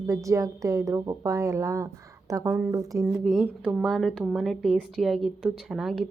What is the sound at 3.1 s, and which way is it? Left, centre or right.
Speech, centre.